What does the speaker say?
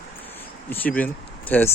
2000 TS.